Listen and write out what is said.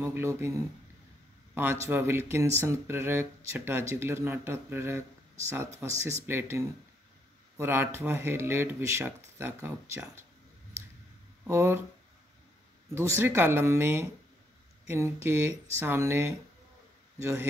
Haemoglobin, पांचवा Wilkinson प्रेरक, छठा जिगलर नाटा प्रेरक, सातवां सिस्प्लेटिन और आठवां है लेड विषाक्तता का उपचार। और दूसरे कॉलम में इनके सामने जो है।